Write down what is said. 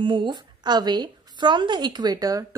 Move away from the equator.